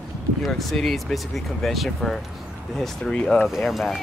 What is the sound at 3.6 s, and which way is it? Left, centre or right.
Speech, centre.